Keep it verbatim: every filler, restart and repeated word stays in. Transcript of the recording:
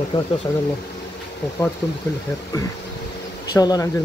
وبركاته، أسعد الله أوقاتكم بكل خير. إن شاء الله أنا عند.